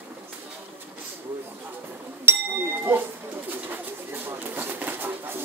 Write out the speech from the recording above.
Бокс.